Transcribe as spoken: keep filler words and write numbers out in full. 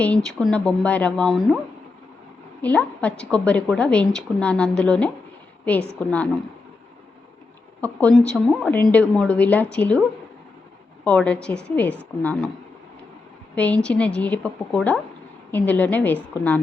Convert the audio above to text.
వేయించుకున్న బొంబాయి రవ్వను ఇలా పచ్చి కొబ్బరి కూడా వేయించుకున్నాను, అందులోనే వేసుకున్నాను. కొంచెము రెండు మూడు ఇలాచీలు పౌడర్ చేసి వేసుకున్నాను. వేయించిన జీడిపప్పు కూడా ఇందులోనే వేసుకున్నాను.